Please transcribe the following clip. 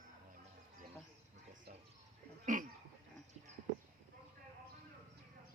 เย็น มันจะเศร้า